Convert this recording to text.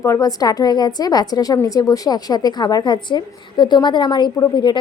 পরপর স্টার্ট হয়ে গেছে, বাচ্চারা সব নিচে বসে একসাথে খাবার খাচ্ছে। তো তোমাদের আমার এই পুরো ভিডিওটা।